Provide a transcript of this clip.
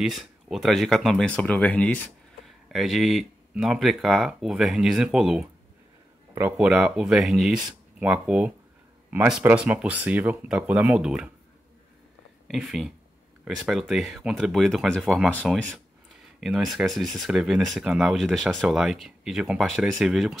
Outra dica também sobre o verniz é de não aplicar o verniz incolor. Procurar o verniz com a cor mais próxima possível da cor da moldura. Enfim, eu espero ter contribuído com as informações. E não esquece de se inscrever nesse canal, de deixar seu like e de compartilhar esse vídeo com